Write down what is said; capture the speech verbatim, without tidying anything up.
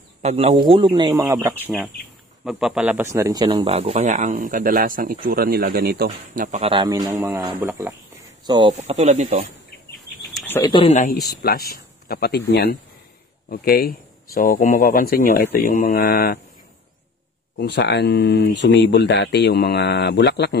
Pag nahuhulog na yung mga bracts niya, magpapalabas na rin siya ng bago. Kaya ang kadalasang itsura nila ganito, napakarami ng mga bulaklak. So katulad nito. So ito rin ay splash, kapatid niyan. Okay? So kung mapapansin nyo, ito yung mga kung saan sumibol dati yung mga bulaklak.